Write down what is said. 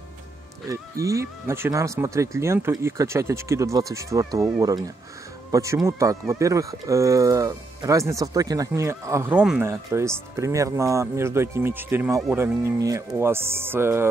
И начинаем смотреть ленту и качать очки до 24 уровня. Почему так? Во-первых, разница в токенах не огромная, то есть примерно между этими четырьмя уровнями у вас